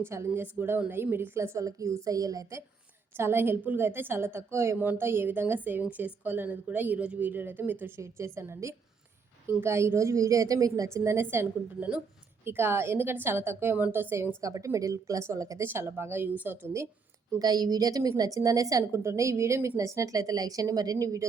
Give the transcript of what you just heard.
Challenges కూడా ఉన్నాయి. Middle class వాళ్ళకి యూస్ అయ్యేలా అయితే చాలా హెల్ప్ఫుల్గా అయితే చాలా తక్కువ అమౌంట్తో ఏ విధంగా సేవింగ్స్ చేసుకోవాలనేది కూడా ఈరోజు వీడియోలో అయితే మీతో షేర్ చేశానండి. ఇంకా ఈరోజు వీడియో అయితే మీకు నచ్చిందనేసి అనుకుంటున్నాను. ఇక ఎందుకంటే చాలా తక్కువ అమౌంట్తో సేవింగ్స్ కాబట్టి మిడిల్ క్లాస్ వాళ్ళకైతే చాలా బాగా యూస్ అవుతుంది. ఇంకా ఈ వీడియో అయితే మీకు నచ్చిందనేసి అనుకుంటున్నాను. ఈ వీడియో మీకు నచ్చినట్లయితే లైక్ చేయండి. మరిన్ని వీడియో.